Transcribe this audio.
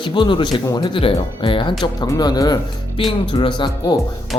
기본으로 제공을 해드려요. 예, 한쪽 벽면을 삥 둘러쌌고.